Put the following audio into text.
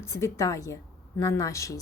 Процвітає на нашій.